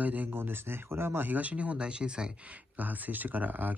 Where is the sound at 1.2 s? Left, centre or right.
Right.